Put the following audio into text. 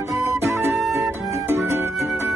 (no speech)